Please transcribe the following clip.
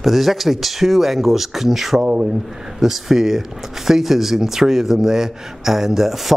But there's actually two angles controlling the sphere. Theta's in three of them there, and